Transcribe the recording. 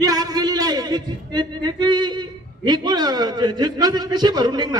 ती आज गेलेली आहे. त्याची ही कोण झीज कशी भरून निघणार?